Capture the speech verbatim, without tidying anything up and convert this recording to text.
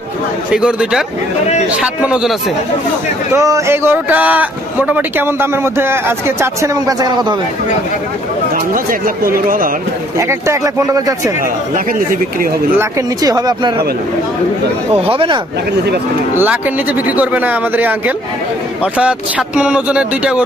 এই গরু দুইটার সাত মণ ওজন আছে। তো এই গরুটা মোটামুটি কেমন দামের মধ্যে আজকে চাচ্ছেন এবং বেচা কেনা কত হবে? দাম হচ্ছে এক লাখ পনেরো হাজার। এক একটা এক লাখ পনেরো করে চাচ্ছেন? লাখের নিচে বিক্রি হবে না। লাখের নিচেই হবে আপনার? হবে না। ও, হবে না? লাখের নিচে ব্যস্ত না। লাখের নিচে বিক্রি করবে না আমাদের এই আঙ্কেল। অর্থাৎ সাত মণ ওজনের দুইটা গরু।